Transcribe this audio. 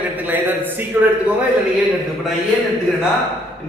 எடுத்துக்கலாம். இதை சி கூட எடுத்துக்கோங்க, இல்ல ஏன்னு எடுத்துக்கோங்க. நான் ஏன்னு எடுத்துக்கிறேன்னா.